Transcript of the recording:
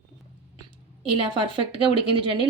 ఇలా పర్ఫెక్ట్గా ఉడికింది చూడండి.